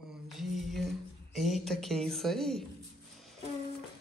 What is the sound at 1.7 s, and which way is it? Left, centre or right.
Speech, centre.